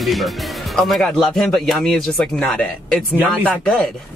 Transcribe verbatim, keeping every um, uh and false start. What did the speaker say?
Bieber. Oh my God, love him, but Yummy is just like not it. It's not that good.